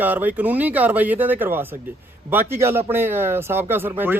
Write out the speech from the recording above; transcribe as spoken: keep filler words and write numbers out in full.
کارروائی، قانونی کارروائی ایہدے تے کروا سکیے۔ باقی گل اپنے ا، سابقہ سرپنچ۔